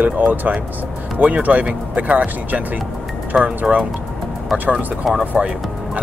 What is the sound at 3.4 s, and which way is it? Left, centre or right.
Speech, right.